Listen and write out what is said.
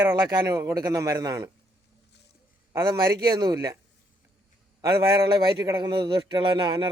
വയറിളക്കാൻ കൊടുക്കുന്ന മരുന്നാണ്. അത് മരിക്കുകയൊന്നുമില്ല. അത് വയറിള വയറ്റിൽ കിടക്കുന്നത് ദുഷ്ടളന.